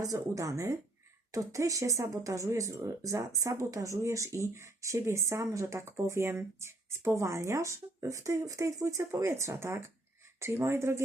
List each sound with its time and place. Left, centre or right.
0.0 s a woman's voice: right